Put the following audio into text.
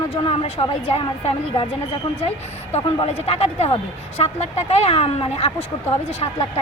জন্য আমরা সবাই যাই, আমাদের ফ্যামিলি গার্জেনরা যখন যাই তখন বলে যে টাকা দিতে হবে, 7 লাখ টাকায় মানে আপোষ করতে হবে যে 7 লাখ টাকা।